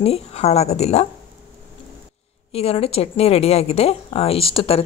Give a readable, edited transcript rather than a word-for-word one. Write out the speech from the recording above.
ಹಾಳಾಗೋದಿಲ್ಲ. ಈಗ ನೋಡಿ, ಚಟ್ನಿ ರೆಡಿಯಾಗಿದೆ. ಇಷ್ಟು.